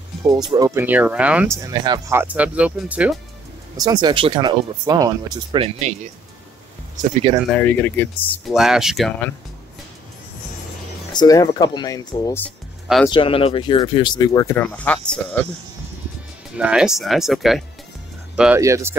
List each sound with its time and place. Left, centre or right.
0.3 s speech: centre
3.8 s speech: centre
7.5 s speech: centre
11.1 s speech: centre
12.4 s music: centre
13.0 s speech: left; by 15.0 s centre
16.5 s speech: centre